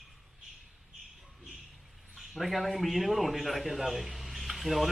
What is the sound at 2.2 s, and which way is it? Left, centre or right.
A man's voice, centre.